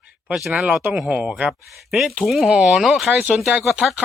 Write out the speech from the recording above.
เพราะฉะนั้นเราต้องห่อครับ นี่ถุงห่อเนาะใครสนใจก็ทัก